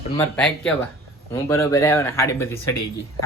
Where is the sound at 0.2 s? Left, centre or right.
Centre.